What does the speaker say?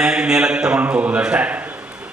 ಮೇಲಕ್ಕೆ ತಗೊಂಡು ಹೋಗೋದು ಅಷ್ಟೇ.